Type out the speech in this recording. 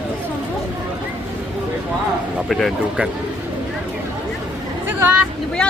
เราไปเดินดูกัน 这个啊，你不要。